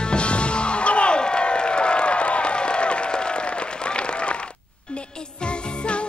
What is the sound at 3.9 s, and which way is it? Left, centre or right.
Applause, left.